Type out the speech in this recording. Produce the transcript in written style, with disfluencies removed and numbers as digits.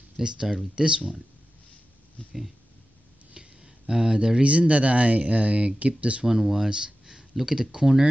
Let's start with this one. Okay. The reason that I keep this one was, look at the corner.